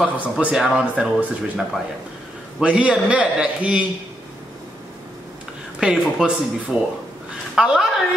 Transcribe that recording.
Fucking for some pussy. I don't understand the whole situation that part yet. But he admit that he paid for pussy before. A lot of